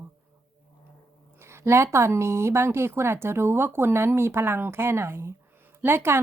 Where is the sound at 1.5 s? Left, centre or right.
Right.